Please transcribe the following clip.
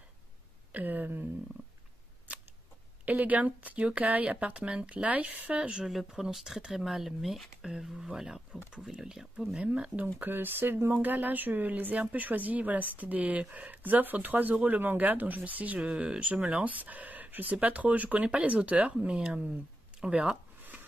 Elegant Yokai Apartment Life, je le prononce très très mal, mais voilà, vous pouvez le lire vous-même. Donc ces mangas-là, je les ai un peu choisis. Voilà, c'était des offres 3 € le manga, donc je me suis dit, je me lance. Je sais pas trop, je connais pas les auteurs, mais on verra.